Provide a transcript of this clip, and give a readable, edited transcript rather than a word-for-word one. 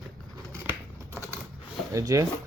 এই যে।